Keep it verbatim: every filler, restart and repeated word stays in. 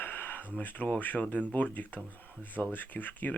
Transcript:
Змайстрував ще один бордік там з залишків шкіри.